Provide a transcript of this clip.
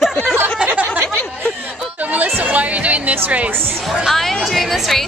So Melissa, why are you doing this race? I'm doing this race.